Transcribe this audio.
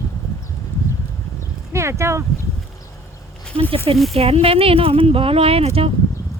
เนี่ยเจ้า มันจะเป๋นแก๋นแบบนี้เนาะ มันบ่อร่อยนะเจ้า